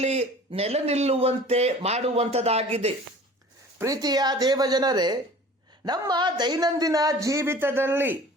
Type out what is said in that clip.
ನೆಲೆ ನಿಲ್ಲುವಂತೆ ಮಾಡುವಂಥದ್ದಾಗಿದೆ. ಪ್ರೀತಿಯ ದೇವಜನರೇ, ನಮ್ಮ ದೈನಂದಿನ ಜೀವಿತದಲ್ಲಿ.